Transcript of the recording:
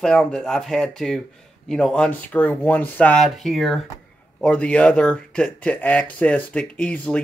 Found that I've had to, you know, unscrew one side here or the other to access, to easily